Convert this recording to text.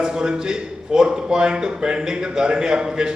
గురించి. Fourth point, pending Dharani application.